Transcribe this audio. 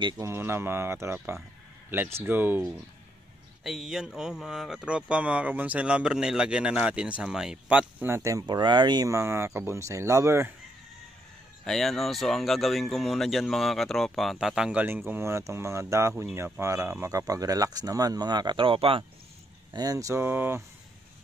Ko muna, mga katropa. Let's go! Ayan oh, mga katropa, mga kabonsai lover, nailagay na natin sa may pot na temporary, mga kabonsai lover. Ayan oh, so ang gagawin ko muna dyan, mga katropa, tatanggalin ko muna tong mga dahon niya para makapag-relax naman, mga katropa. Ayan, so.